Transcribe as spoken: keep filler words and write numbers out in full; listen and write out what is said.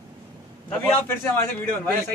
तभी आप फिर से हमारे से वीडियो बनवाए।